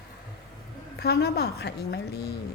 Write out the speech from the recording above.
พร้อมแล้วบอกค่ะอิงไม่รีบ